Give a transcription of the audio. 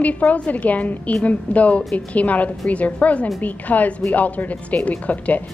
Be frozen again, even though it came out of the freezer frozen, because we altered its state, we cooked it.